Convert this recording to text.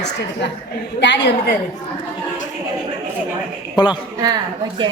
Daddy வந்துட்டாரு. போலாம். ஆ, okay.